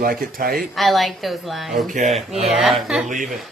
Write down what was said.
Like it tight? I like those lines. Okay. Yeah. All right, we'll leave it.